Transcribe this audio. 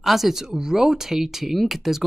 As it's rotating, there's going